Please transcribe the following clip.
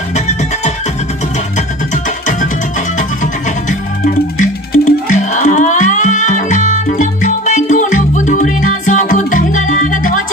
నా అందము బెంకు నువ్వు దూరిన సోకు దొంగలాగా.